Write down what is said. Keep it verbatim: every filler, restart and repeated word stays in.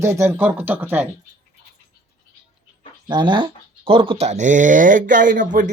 అవుతాను, కొరుకుతా ఒకసారి నానా, కొరుకుతానే గాయన పొట్టి.